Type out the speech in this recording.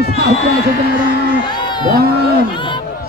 Saja saudara dan.